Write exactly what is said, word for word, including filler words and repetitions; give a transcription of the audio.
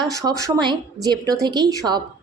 সব সময় জেপ্টো থেকেই সব।